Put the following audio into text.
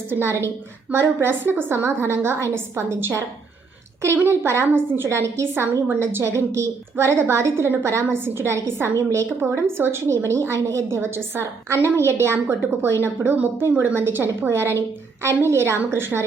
చేస్తున్నారని మరో ప్రశ్నకు సమాధానంగా ఆయన స్పందించారు. క్రిమినల్ పరామర్శించడానికి సమయం ఉన్న జగన్కి వరద బాధితులను పరామర్శించడానికి సమయం లేకపోవడం శోచనీయమని ఆయన ఎద్దేవా చేశారు. అన్నమయ్య డ్యాం కొట్టుకుపోయినప్పుడు 33 మంది చనిపోయారని ఎమ్మెల్యే రామకృష్ణారెడ్డి.